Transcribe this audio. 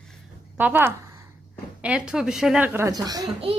Baba, Ertuğ bir şeyler kıracak.